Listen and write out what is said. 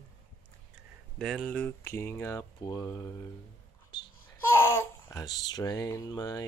Then looking upwards, I strain my